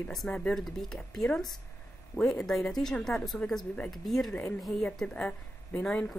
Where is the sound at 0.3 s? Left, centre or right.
Centre.